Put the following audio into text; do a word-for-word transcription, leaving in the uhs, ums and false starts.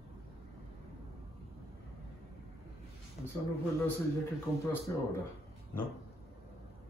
Esa no fue la silla que compraste ahora. No.